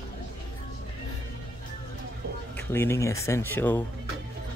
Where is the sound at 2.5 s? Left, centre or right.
Centre.